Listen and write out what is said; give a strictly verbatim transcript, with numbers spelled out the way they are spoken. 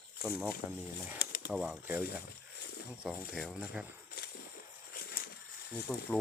ต้นมะฮอกกานีนะระหว่างแถวยางทั้งสองแถวนะครับ นี่เพิ่งปลูก